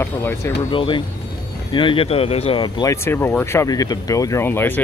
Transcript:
For lightsaber building. You know, you get the, there's a lightsaber workshop, you get to build your own lightsaber.